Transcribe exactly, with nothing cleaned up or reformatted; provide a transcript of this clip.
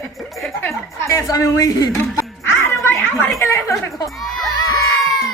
Yes, আমি win. আরে ভাই, আমার খেলে।